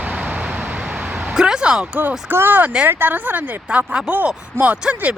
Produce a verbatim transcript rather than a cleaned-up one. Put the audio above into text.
그래서 그, 그 내를 따른 사람들이 다 바보, 뭐 천지.